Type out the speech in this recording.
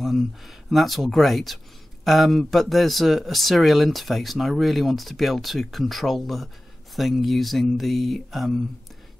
And that's all great. But there's a serial interface, and I really wanted to be able to control the thing using the